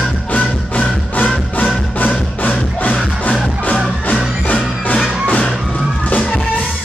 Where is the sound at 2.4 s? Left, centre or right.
Left.